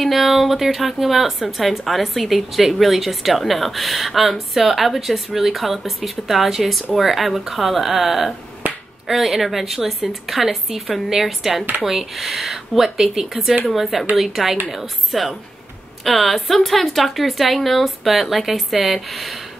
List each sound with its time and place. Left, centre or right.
0.0 s a woman's voice: centre
8.6 s finger snapping: right
9.0 s a woman's voice: centre